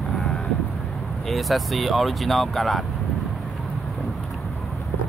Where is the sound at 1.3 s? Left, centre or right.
Centre.